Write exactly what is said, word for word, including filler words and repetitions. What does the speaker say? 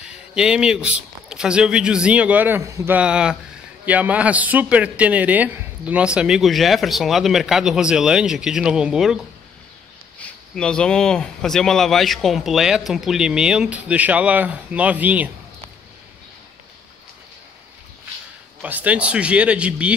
E aí, amigos, fazer o videozinho agora da Yamaha Super Teneré do nosso amigo Jefferson, lá do Mercado Roselândia, aqui de Novo Hamburgo. Nós vamos fazer uma lavagem completa, um polimento, deixá-la novinha. Bastante sujeira de bicho.